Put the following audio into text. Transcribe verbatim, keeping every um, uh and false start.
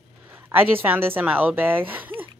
I just found this in my old bag.